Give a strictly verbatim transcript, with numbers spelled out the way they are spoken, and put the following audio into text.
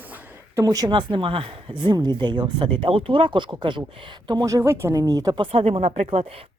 Тому що в нас немає землі, де його садити. А от у ракушку, кажу, то може витягнемо її, то посадимо, наприклад.